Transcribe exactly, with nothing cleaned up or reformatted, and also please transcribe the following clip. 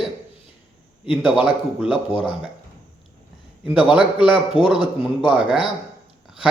இந்த வழக்குக்குள்ளே போகிறாங்க. இந்த வழக்கில் போகிறதுக்கு முன்பாக.